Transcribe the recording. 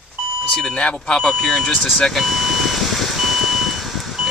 You see the nav will pop up here in just a second.